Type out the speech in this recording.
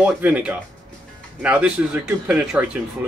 White vinegar. Now this is a good penetrating